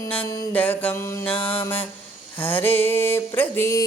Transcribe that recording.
नन्दकं नाम हरे.